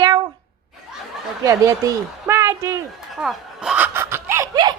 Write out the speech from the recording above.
ยว ไปเกลียเดียตี ไม่ตี อ๋อ